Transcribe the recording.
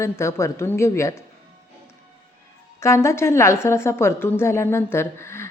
परतून घेऊयात. कांदा छान लालसर असा परतून झाल्यानंतर.